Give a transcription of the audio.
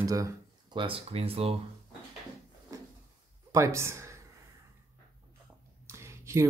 The classic Winslow pipes. Here.